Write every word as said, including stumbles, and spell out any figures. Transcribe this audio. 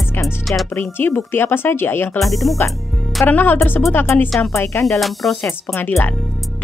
Secara perinci bukti apa saja yang telah ditemukan, karena hal tersebut akan disampaikan dalam proses pengadilan.